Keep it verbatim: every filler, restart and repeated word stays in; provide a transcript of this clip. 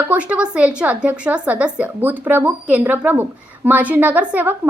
प्रकोष्ठ व सेलचे अध्यक्ष, सदस्य, बूथ प्रमुख, केंद्र प्रमुख, माजी नगरसेवक.